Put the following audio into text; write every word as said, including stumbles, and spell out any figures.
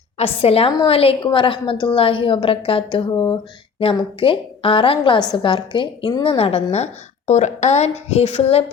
അസ്സലാമു അലൈക്കും വറഹ്മത്തുള്ളാഹി വബറകാതുഹു. നമുക്ക് ആറാം ക്ലാസ്സുകാർക്ക് ഇന്ന് നടന്ന ഖുർആൻ ഹിഫ്ള്.